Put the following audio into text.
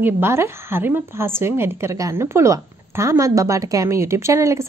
බර හරිම පහසුවෙන් වැඩි කරගන්න පුළුවන්. තාමත් බබාට කෑම YouTube channel එක.